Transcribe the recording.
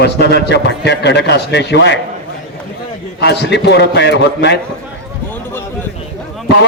वस्तादांच्या भट्ट्या कडक असल्याशिवाय असली पोरं तयार होत नाहीत.